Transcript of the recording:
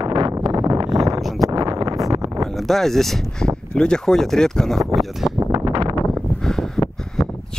Я не должен тут провалиться. Нормально. Да, здесь люди ходят, редко, но ходят.